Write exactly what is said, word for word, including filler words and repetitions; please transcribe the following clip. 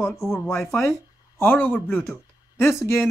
Over Wi-Fi or over Bluetooth. This again